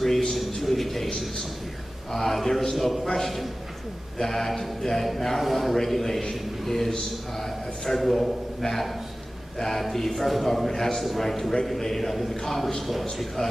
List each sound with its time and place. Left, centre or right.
0.0 s a sound: centre
0.6 s a man's voice: centre
4.2 s a man's voice: centre
5.4 s a man's voice: centre
13.4 s a man's voice: left